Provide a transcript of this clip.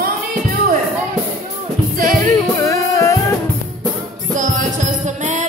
Won't he do it? He said he would. So I trust him.